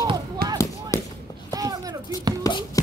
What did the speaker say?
Hey, I'm gonna beat you.